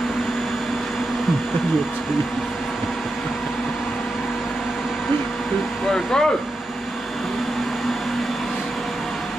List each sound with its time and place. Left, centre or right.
5.9 s speech: centre